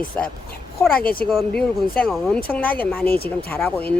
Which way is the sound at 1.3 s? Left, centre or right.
Centre.